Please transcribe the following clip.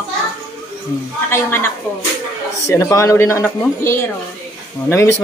Saka yung anak ko, Si ano pangalan ulit ng anak mo? Jero. Oh, namimiss mo.